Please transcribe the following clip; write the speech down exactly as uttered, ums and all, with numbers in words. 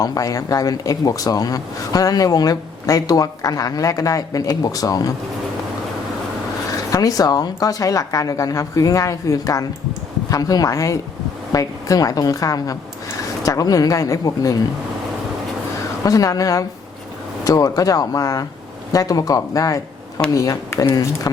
ไปครับกลายเป็น x บวกสองครับ เพราะฉะนั้นในวงเล็บในตัวการหารครั้งแรกก็ได้เป็น x บวกสองครับ ครั้งที่ สอง ก็ใช้หลักการเดียวกันครับ คือง่ายๆคือการ ทำเครื่องหมายให้ไปเครื่องหมายตรงข้ามครับ จากลบหนึ่งกลายเป็น x บวกหนึ่ง เพราะฉะนั้นนะครับ โจทย์ก็จะออกมาแยกตัวประกอบได้เท่านี้ครับ เป็นคำ